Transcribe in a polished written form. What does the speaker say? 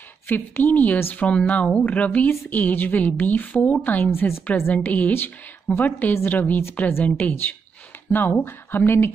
15 years from now, Ravi's age will be 4 times his present age. What is Ravi's present age? Now हमने